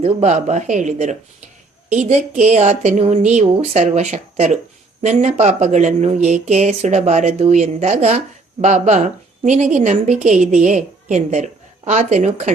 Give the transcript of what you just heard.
ಬಾಬಾ ಹೇಳಿದರು. ಇದಕ್ಕೆ ಆತನು, ನೀವು ಸರ್ವಶಕ್ತರು, ನನ್ನ ಪಾಪಗಳನ್ನು ಏಕೆ ಸುಡಬಾರದು ಎಂದಾಗ ಬಾಬಾ, ನಿನಗೆ ನಂಬಿಕೆ ಇದೆಯೇ ಎಂದರು. ಆತನು.